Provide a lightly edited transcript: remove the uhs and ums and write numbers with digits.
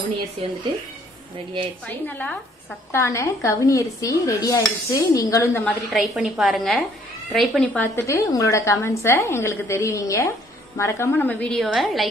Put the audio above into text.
கவுனி அரிசி வந்துட்டு ரெடி ஆயிடுச்சு. ஃபைனலா சத்தான கவுனி அரிசி ரெடி ஆயிடுச்சு. நீங்களும் இந்த மாதிரி ட்ரை பண்ணி பாருங்க. ட்ரை பண்ணி பார்த்துட்டு உங்களோட கமெண்ட்ஸை எங்களுக்கு தெரிவிங்க. மறக்காம நம்ம வீடியோவை லைக்